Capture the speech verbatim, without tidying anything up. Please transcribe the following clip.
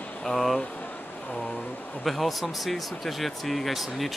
Uh, obehol som si súťažiacich, aj som niečo